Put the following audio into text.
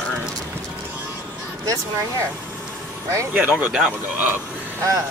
This one right here, right? Yeah, don't go down, but go up. Oh.